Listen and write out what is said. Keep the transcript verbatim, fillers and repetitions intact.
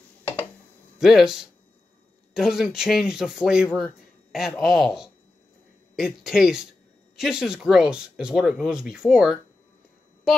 This doesn't change the flavor at all. It tastes just as gross as what it was before.